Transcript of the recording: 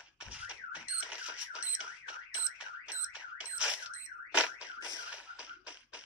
(no speech)